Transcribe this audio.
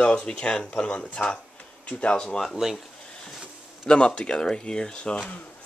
Those we can put them on the top. 2,000 watt link them up together right here. So.